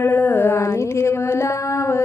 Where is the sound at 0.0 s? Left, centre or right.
Left.